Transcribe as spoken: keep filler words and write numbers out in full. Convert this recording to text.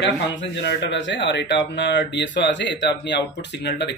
এটা function generator আছে, আর এটা আপনার ডিএসও আছে, এতে আপনি আউটপুট সিগন্যালটা।